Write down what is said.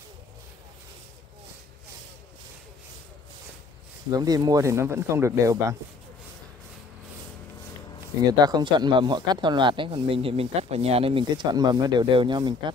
Giống đi mua thì nó vẫn không được đều bằng. Thì người ta không chọn mầm, họ cắt theo loạt đấy, còn mình thì mình cắt vào nhà nên mình cứ chọn mầm nó đều đều nhau mình cắt.